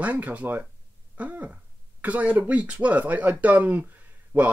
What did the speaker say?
Blank. I was like, ah. Because I had a week's worth. I'd done, well,